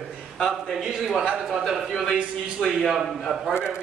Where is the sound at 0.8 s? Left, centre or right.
Centre.